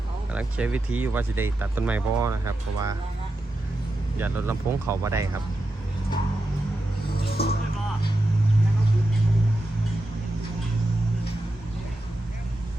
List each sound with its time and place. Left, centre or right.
0.3 s speech: centre
4.2 s speech: centre
7.3 s music: left